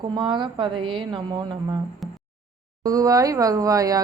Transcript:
குமாரபதையே நமோ நம. குருவாய் வருவாயா.